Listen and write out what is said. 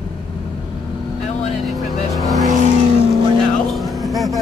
I want a different version of it for now.